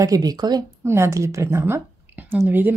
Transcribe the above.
Dragi bikovi, nedelja pred nama. Da vidimo.